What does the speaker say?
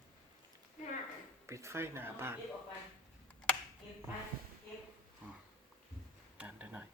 ปิดไฟหน้าบ้าน นั่นได้หน่อย